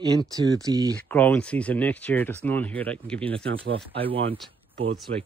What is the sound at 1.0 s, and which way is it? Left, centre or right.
Speech, centre.